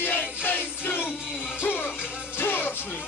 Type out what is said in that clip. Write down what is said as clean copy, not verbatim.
Face you.